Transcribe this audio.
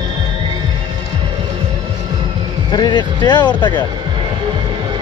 Tiriklik qilibdi-ya o'rtaga.